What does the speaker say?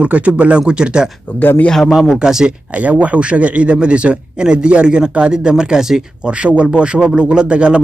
Jubbaland ku jirta. Hogaamiyaha maamulkaasi ayaa wuxuu sheegay ciidamadiisa inay diyaar yihiin qaadidda markaasi qorsho walba oo Shabaab lagula dagaalama.